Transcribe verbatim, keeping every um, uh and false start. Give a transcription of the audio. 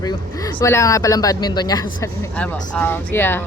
Wala nga palang badminton niya sa Ano po, um, siguro Yeah.